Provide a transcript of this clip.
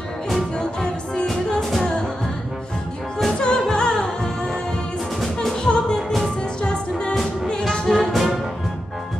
If you'll ever see the sun, you close your eyes and hope that this is just imagination.